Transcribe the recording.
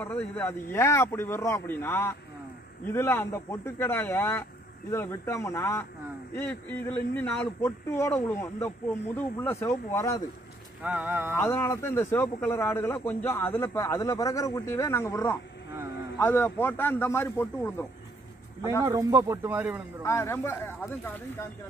வர்றது இது. அது ஏன் அப்படி விடுறோம் அப்படின்னா, இதுல அந்த பொட்டுக்கடாய இதுல விட்டோம்னா இதுல இன்னும் 4 பொட்டோட விழுகும். இந்த முதுகு ஃபுல்லா சிவப்பு வராது. அதனால தான் இந்த சிவப்பு கலர் ஆடுகளை கொஞ்சம் அதுல பிறக்கிற குட்டியவே நாங்க விடுறோம். அதை போட்டா இந்த மாதிரி பொட்டு விழுந்துரும். இல்லைன்னா ரொம்ப பொட்டு மாதிரி விழுந்துரும். ரொம்ப அதுவும் காமிக்கிறேன்.